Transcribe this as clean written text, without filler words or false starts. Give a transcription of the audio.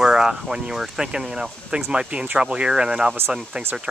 When you were thinking, things might be in trouble here, and then all of a sudden things start turning.